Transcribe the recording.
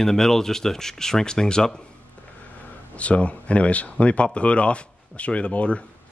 In the middle just to shrinks things up. So anyways, let me pop the hood off. I'll show you the motor.